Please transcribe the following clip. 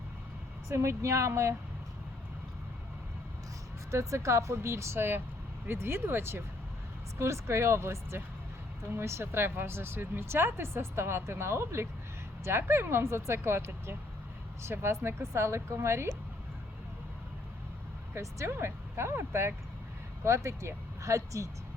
Цими днями в ТЦК побільшає відвідувачів з Курської області, тому що треба вже ж відмічатися, ставати на облік. Дякуємо вам за це, котики, щоб вас не кусали комарі. Костюми Камутек. Котики, гатіть!